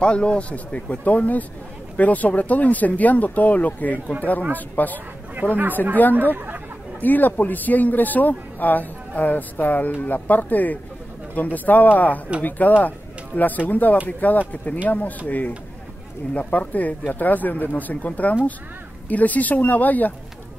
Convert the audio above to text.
Palos, cuetones, pero sobre todo incendiando todo lo que encontraron a su paso. Fueron incendiando y la policía ingresó hasta la parte donde estaba ubicada la segunda barricada que teníamos en la parte de atrás de donde nos encontramos, y les hizo una valla.